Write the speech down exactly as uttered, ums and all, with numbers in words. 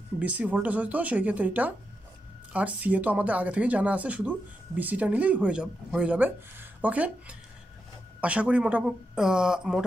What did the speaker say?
BC voltage হতো, সেই ক্ষেত্রে এটা আর সিএ তো আমাদের আগে থেকেই জানা আছে, শুধু বিসিটা নিলেই হয়ে যাবে হয়ে যাবে। ওকে, আশা করি মোটামুটি। মোটা।